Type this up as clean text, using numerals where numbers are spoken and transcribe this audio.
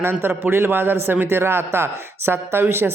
नंतर पुढील बाजार समिती राहता 2700.